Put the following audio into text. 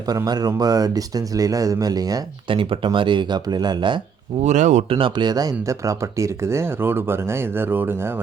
அப்புறம் மாதிரி ரொம்ப டிஸ்டன்ஸ்லாம் எதுவுமே இல்லைங்க. தனிப்பட்ட மாதிரி இருக்காப்புலாம் இல்லை. ஊரை ஒட்டுனாப்புலையே தான் இந்த ப்ராப்பர்ட்டி இருக்குது. ரோடு பாருங்கள், இதுதான் ரோடுங்க.